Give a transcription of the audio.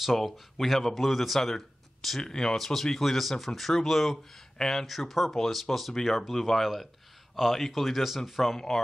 So we have a blue that's either, you know, it's supposed to be equidistant from true blue, and true purple is supposed to be our blue violet. Equally distant from our